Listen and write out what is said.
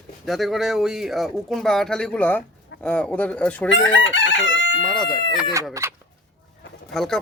যাতে করে ওই উকুন বা আঠালিগুলা ওদের শরীরে মারা যায়। এই যেভাবে হালকা।